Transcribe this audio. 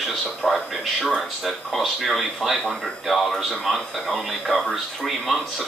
A private insurance that costs nearly $500 a month and only covers 3 months of